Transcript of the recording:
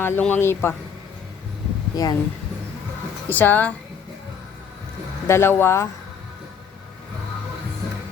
Lungangi pa. Yan. Isa, dalawa,